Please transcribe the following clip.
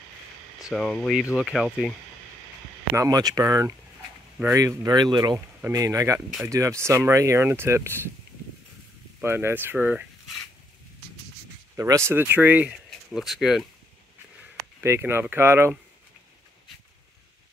So leaves look healthy. Not much burn. Very, very little. I mean, I do have some right here on the tips. But as for the rest of the tree, looks good. Bacon avocado.